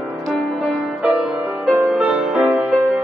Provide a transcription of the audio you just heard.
(no speech)